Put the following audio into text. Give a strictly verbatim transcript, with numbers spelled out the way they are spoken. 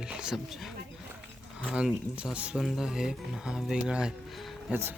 सब्जा. हा जास्वंद आहे, पण हा वेगळा आहे. याच.